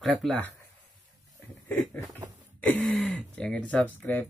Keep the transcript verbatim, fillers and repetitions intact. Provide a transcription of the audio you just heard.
Subscribe lah. Jangan di subscribe.